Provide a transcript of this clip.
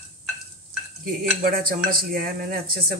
ये एक बड़ा चम्मच लिया है मैंने, अच्छे से।